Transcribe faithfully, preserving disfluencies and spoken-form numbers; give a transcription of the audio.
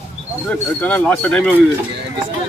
கரெக்டான லாஸ்ட் டைமில் வந்து.